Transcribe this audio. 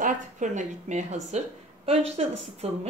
Artık fırına gitmeye hazır. Önceden ısıtılmış.